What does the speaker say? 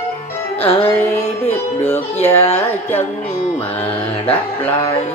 Ai biết được giá chân mà đáp lại.